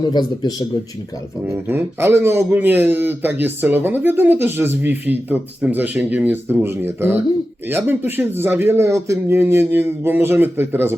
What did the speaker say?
Was do pierwszego odcinka Alfabetu. Ale no ogólnie tak jest celowo. No wiadomo też, że z Wi-Fi to z tym zasięgiem jest różnie, tak? Ja bym tu się za wiele o tym nie, bo możemy tutaj teraz.